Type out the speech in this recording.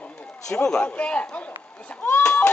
脂肪が。